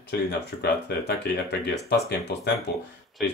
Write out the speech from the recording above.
Czyli na przykład takiej EPG z paskiem postępu, czyli